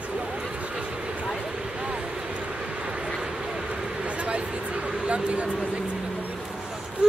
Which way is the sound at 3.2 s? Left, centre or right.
Right.